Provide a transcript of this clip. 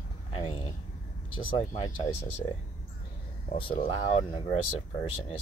I mean, just like Mike Tyson said, most of the loud and aggressive person is